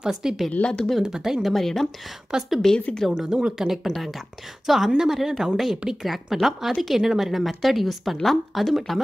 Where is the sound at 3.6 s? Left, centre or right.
Centre.